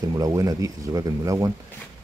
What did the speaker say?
الملونة دي، الزجاج الملون.